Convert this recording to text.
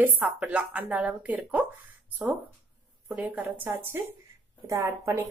சாப்பிடலாம், அந்த அளவுக்கு இருக்கும். ஸோ புளியை கரைச்சாச்சு, இதை ஆட் பண்ணி.